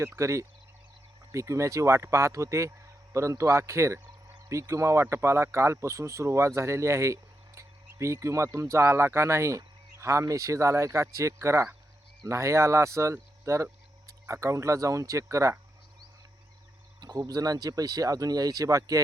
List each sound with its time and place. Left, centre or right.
0.2 s speech: right
17.0 s speech: right